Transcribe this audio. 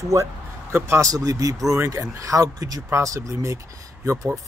What could possibly be brewing and how could you possibly make your portfolio?